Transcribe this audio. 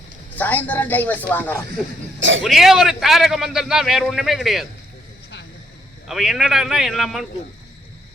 சாயந்தரம் டைவர்ஸ் வாங்குறான். ஒரே ஒரு தாரக மந்திரம் தான், வேற ஒண்ணுமே கிடையாது. அவன் என்னடான்னா என்னம்மான்னு கூப்பிடு.